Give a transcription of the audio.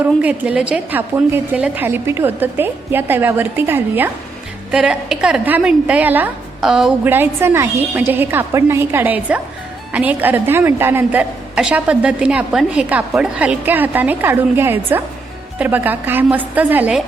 करून घेतलेलं जे थापून घेतलेलं थालीपीठ होतं ते या तव्यावरती घालूया. तर एक अर्धा मिनटं याला उघडायचं नाही, म्हणजे हे कापड नाही काढायचं. आणि एक अर्ध्या मिनटानंतर अशा पद्धतीने आपण हे कापड हलक्या हाताने काढून घ्यायचं. तर बघा काय मस्त झालंय.